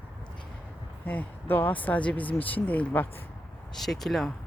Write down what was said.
He, doğa sadece bizim için değil bak. Şekil A.